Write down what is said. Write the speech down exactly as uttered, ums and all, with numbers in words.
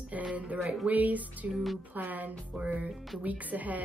and the right ways to plan for the weeks ahead.